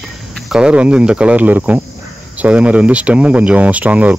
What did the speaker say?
Colour வந்து இந்த கலரில் இருக்கும். ஸோ அதே மாதிரி வந்து ஸ்டெம்மும் கொஞ்சம் ஸ்ட்ராங்காக இருக்கும்.